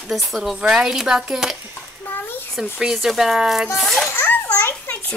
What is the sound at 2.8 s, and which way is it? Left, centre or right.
A child's voice, centre.